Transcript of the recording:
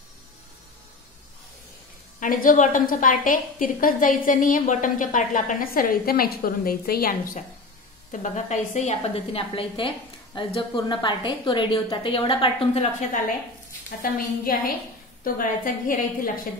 आणि जो बॉटमचा पार्ट आहे तिरकस जायचं नाही आहे, बॉटमच्या पार्टला आपल्याला सरळ इथे मॅच करून द्यायचं आहे यानुसार. तर बघा काहीसं या पद्धतीने आपला इथे जो पूर्ण पार्ट आहे तो रेडी होता. तर एवढा पार्ट तुमच्या लक्षात आलाय. आता मेन जे आहे तो गळ्याचा घेरा इथे लक्षात.